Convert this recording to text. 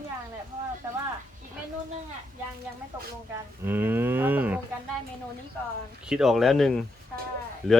อย่างแหละเพราะว่าแต่ว่าอีกเมนูนึงอ่ะยังไม่ตกลงกัน อื เราม ตกลงกันได้เมนูนี้ก่อน คิดออกแล้วหนึ่ง ใช่ เหลือ